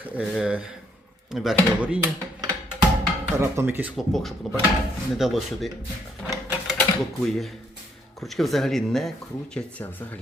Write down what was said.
Верхнього горіння. Раптом якийсь хлопок, щоб воно, бачите, не дало сюди. Блокує. Крючки взагалі не крутяться. Взагалі.